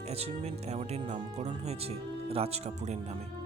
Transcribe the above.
Achievement অ্যাওয়ার্ডের নামকরণ হয়েছে রাজ কাপুরের নামে।